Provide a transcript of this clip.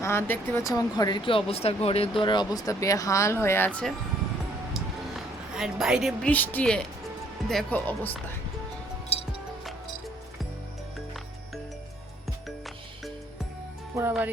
দেখতে পাচ্ছ আমার ঘরের কি অবস্থা, ঘরের দুয়ারের অবস্থা বেহাল হয়ে আছে। আর বাইরে বৃষ্টি, দেখো অবস্থা। পোড়া বাড়ি।